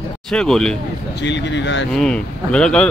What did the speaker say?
6 गोली। चील की निगाह। लगातार।